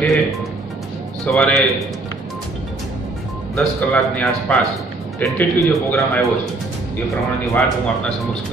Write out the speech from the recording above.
સવારે 10 કલાકની આસપાસ ટેન્ટેટિવ જે પ્રોગ્રામ આવ્યો છે એ પ્રમાણેની વાત હું આપના સમક્ષ.